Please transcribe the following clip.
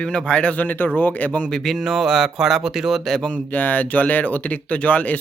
বিভিন্ন ভাইরাসজনিত রোগ এবং বিভিন্ন খরা প্রতিরোধ এবং জলের অতিরিক্ত জল।